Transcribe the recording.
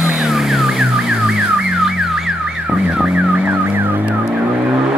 (no speech)